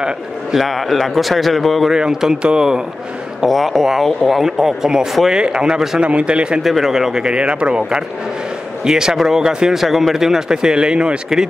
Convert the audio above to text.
La cosa que se le puede ocurrir a un tonto o como fue a una persona muy inteligente, pero que lo que quería era provocar. Y esa provocación se ha convertido en una especie de ley no escrita.